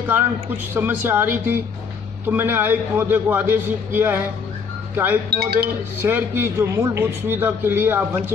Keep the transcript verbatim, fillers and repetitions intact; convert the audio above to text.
कारण कुछ समस्या आ रही थी, तो मैंने आयुक्त महोदय को आदेशित किया है कि आयुक्त महोदय, शहर की जो मूलभूत सुविधा के लिए आप वंचित।